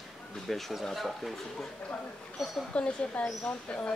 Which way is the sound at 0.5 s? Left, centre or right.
Centre.